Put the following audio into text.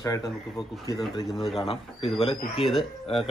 ആയിട്ട് നമുക്കിപ്പോൾ കുക്ക് ചെയ്തുകൊണ്ടിരിക്കുന്നത് കാണാം. അപ്പോൾ ഇതുപോലെ കുക്ക് ചെയ്ത്.